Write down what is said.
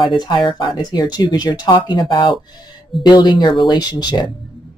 This Hierophant is here too, because you're talking about building your relationship.